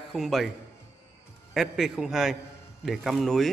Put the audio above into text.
07 SP02 để cắm nối.